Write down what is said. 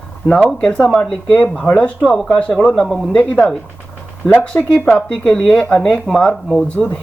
ನಾವು ಕೆಲಸ ಮಾಡಲಿಕ್ಕೆ ಬಹಳಷ್ಟು ಅವಕಾಶಗಳು ನಮ್ಮ ಮುಂದೆ ಇದ್ದಾವೆ. लक्ष्य की प्राप्ति के लिए अनेक मार्ग मौजूद.